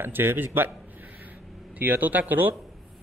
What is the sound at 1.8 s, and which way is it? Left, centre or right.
Speech, right.